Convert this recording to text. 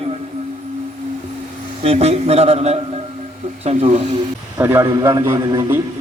VP മീനാടനെ ക്ഷണിച്ചുള്ളൂ. പരിപാടി ഉദ്ഘാടനം ചെയ്യുന്നതിന് വേണ്ടി.